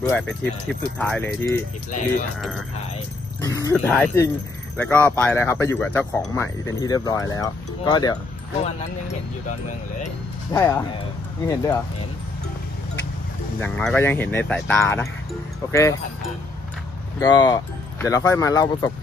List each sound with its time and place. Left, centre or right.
0.0 s speech: centre
1.9 s a man's voice: centre
3.6 s a man's voice: centre
10.5 s a man's voice: centre
13.6 s a man's voice: centre
17.2 s a man's voice: centre